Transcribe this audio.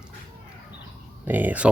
นี่